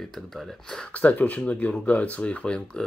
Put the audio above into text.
И так далее. Кстати, очень многие ругают своих